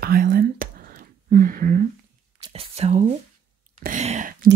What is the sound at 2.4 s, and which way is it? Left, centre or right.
Speech, right.